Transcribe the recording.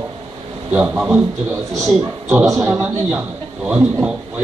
呀，妈妈，这个儿子是做的还一样的，我。